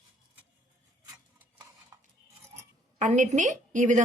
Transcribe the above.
అన్నిటినీ ఈ విధంగా.